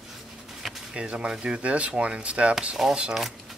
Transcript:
is I'm going to do this one in steps also.